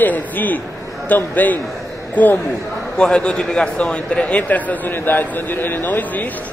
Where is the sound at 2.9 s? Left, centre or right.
Centre.